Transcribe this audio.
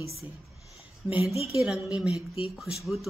से। मेहंदी के रंग में महकती खुशबू।